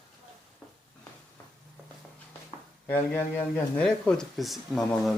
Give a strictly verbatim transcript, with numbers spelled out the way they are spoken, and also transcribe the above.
Gel gel gel gel. Nereye koyduk biz mamaları?